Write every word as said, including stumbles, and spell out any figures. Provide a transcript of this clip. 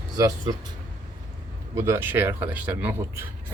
Zart zurt. Bu da şey arkadaşlar, nohut.